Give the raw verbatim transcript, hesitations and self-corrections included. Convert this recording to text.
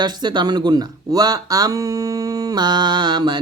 আসছে, তার মানে গুন্না। ওয়া আম্মা।